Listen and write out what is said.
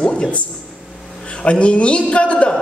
Расходятся. Они никогда.